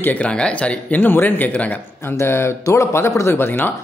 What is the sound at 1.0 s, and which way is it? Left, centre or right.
Speech, left.